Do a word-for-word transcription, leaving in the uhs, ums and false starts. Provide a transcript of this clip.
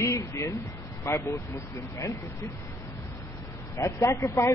Believed in by both Muslims and Christians. That sacrifice.